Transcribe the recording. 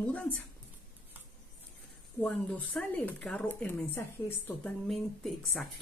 Mudanza. Cuando sale el carro, el mensaje es totalmente exacto.